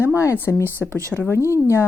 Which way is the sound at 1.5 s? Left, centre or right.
Left.